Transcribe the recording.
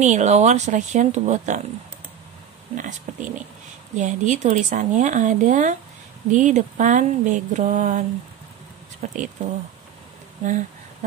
Ini lower selection to bottom. Nah, seperti ini. Jadi tulisannya ada di depan background. Seperti itu. Nah,